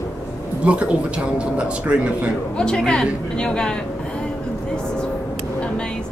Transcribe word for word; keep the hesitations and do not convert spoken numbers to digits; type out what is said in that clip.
Look at all the talent on that screen and think, Watch it again, and you'll go, oh, this is amazing.